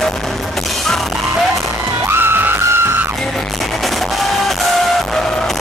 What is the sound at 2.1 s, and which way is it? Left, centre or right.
Music, right.